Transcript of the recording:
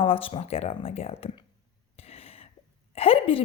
Açmaq qərarına gəldim. Hər biri.